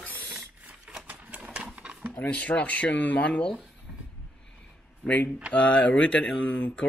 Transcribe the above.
An instruction manual made written in